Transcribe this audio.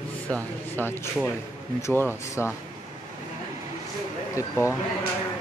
Xa xa chua ntsuab los xa tej pob.